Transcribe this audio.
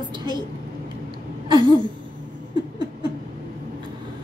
Tight.